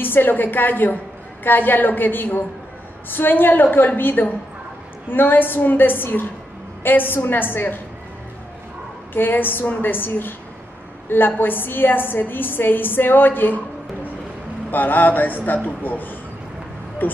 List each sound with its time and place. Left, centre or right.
0.0 s a man's voice: left
9.1 s a woman's voice: left
14.7 s a man's voice: left